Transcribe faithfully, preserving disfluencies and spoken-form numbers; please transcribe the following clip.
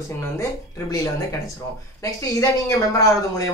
வந்து ட்ரிபிள் இல வந்து கிடைச்சிரும். நெக்ஸ்ட் இதை நீங்கள் மெம்பர் ஆகிறது மூலியமா.